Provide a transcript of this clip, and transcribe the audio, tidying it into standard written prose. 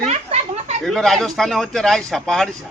এগুলো রাজস্থানে হচ্ছে রায়সা, পাহাড়ি।